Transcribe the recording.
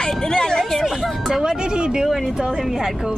And then I like him. So what did he do when you told him you had COVID?